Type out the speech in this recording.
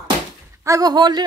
I go hold it.